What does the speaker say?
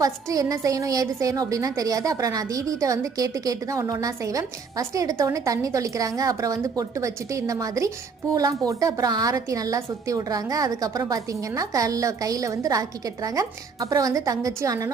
First என்ன செய்யணும் ஏது செய்யணும் அப்படின்னா தெரியாது. அப்புறம் நான் தீதிகிட்ட வந்து கேட்டு கேட்டு தான் ஒன்று ஒன்றா செய்வேன். ஃபஸ்ட்டு எடுத்த உடனே தண்ணி தெளிக்கிறாங்க. அப்புறம் வந்து பொட்டு வச்சுட்டு இந்த மாதிரி பூலாம் போட்டு அப்புறம் ஆரத்தி நல்லா சுற்றி விட்றாங்க. அதுக்கப்புறம் பார்த்தீங்கன்னா கையில் வந்து ராக்கி கட்டுறாங்க. அப்புறம் வந்து தங்கச்சி அண்ணனும்.